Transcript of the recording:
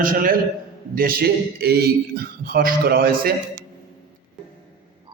দেশে এই হজ করা হয়েছে।